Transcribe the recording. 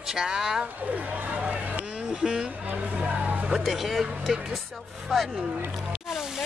Child. Mm-hmm. What the hell you think you're so funny? I don't know.